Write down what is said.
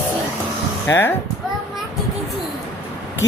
হ্যাঁ? কি?